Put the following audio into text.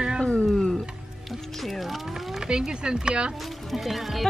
Ooh, that's cute. Thank you, Cynthia. Thank you.